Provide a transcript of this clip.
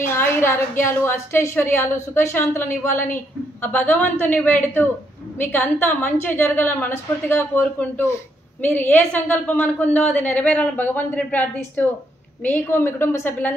ఆయుర ఆరోగ్యాలు, అష్టైశ్వర్యాలు, సుఖశాంతులను ఇవ్వాలని ఆ భగవంతుని వేడుతూ మీకు అంతా మంచి జరగాలని మనస్ఫూర్తిగా కోరుకుంటూ, మీరు ఏ సంకల్పం అనుకుందో అది నెరవేరాలని భగవంతుని ప్రార్థిస్తూ మీకు మీ కుటుంబ సభ్యులందరికీ.